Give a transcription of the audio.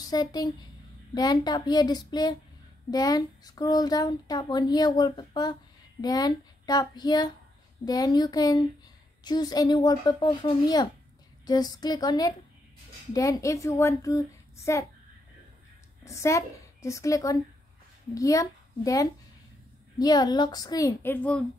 Setting, then tap here display, then scroll down, tap on here wallpaper, then tap here, then you can choose any wallpaper from here. Just click on it. Then if you want to set, just click on here, then here lock screen, it will